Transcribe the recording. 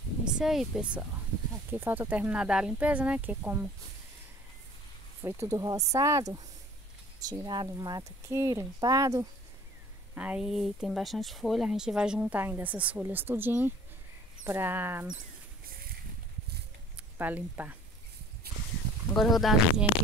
Isso aí, pessoal. Aqui falta terminar da limpeza, né? Que como foi tudo roçado, tirado o mato aqui, limpado. Aí tem bastante folha, a gente vai juntar ainda essas folhas tudinho pra limpar. Agora eu vou dar uma ajudinha aqui.